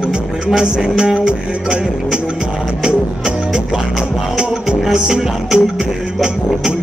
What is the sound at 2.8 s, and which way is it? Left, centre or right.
Speech, right.